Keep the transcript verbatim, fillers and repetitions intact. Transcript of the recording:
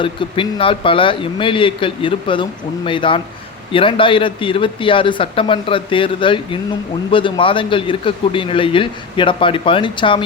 அவருக்கு பின்னால் பல எம்எல்ஏக்கள் இருப்பதும் உண்மைதான். இரண்டாயிரத்தி இருபத்தி ஆறு சட்டமன்ற தேர்தல் இன்னும் ஒன்பது மாதங்கள் இருக்கக்கூடிய நிலையில் எடப்பாடி பழனிசாமி.